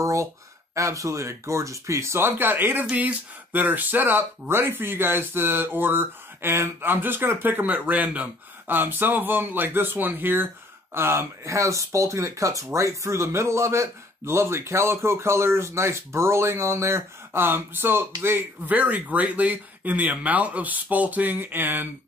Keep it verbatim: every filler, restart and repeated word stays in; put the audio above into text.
Burl. Absolutely a gorgeous piece. So I've got eight of these that are set up, ready for you guys to order, and I'm just gonna pick them at random. Um, some of them, like this one here, um, has spalting that cuts right through the middle of it. Lovely calico colors, nice burling on there. Um, so they vary greatly in the amount of spalting and